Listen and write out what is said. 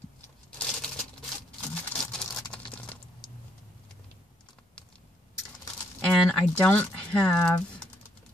And I don't have